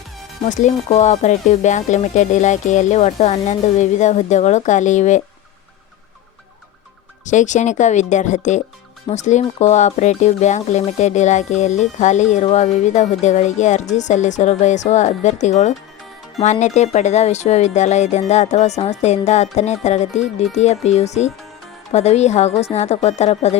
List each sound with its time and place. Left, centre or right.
0.4 s speech: left
7.3 s speech: left